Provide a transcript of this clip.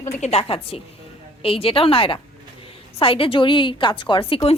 আপনাদেরকে দেখাচ্ছি। এই যেটাও নায়রা, সাইডে জড়ি কাজ করা, সিকোয়েন্স।